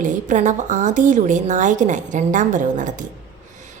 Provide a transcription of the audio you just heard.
പ്രണവ് ആദിയിലൂടെ നായകനായി രണ്ടാം വരവ് നടത്തി.